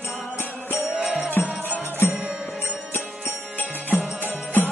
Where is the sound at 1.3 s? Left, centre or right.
Left.